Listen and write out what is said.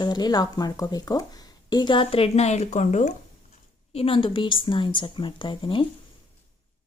Lock ಮಾಡ್ಕೋಬೇಕು. ಈಗ ಥ್ರೆಡ್ನ ಎಳ್ಕೊಂಡು ಇನ್ನೊಂದು ಬೀಡ್ಸ್ನ ಇನ್ಸರ್ಟ್ ಮಾಡ್ತಾ ಇದ್ದೀನಿ.